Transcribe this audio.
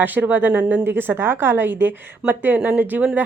ಆಶೀರ್ವಾದ ನನ್ನೊಂದಿಗೆ ಸದಾಕಾಲ ಇದೆ. ಮತ್ತು ನನ್ನ ಜೀವನದ.